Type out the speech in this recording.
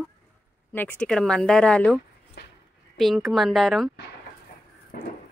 Next ఇక్కడ మందారాలు, pink మందారం.